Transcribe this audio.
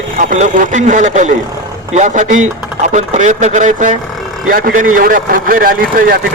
आपलं वोटिंग झालं पाहिजे यासाठी आपण प्रयत्न करायचा आहे. या ठिकाणी एवढ्या भव्य रॅलीचं या ठिकाणी.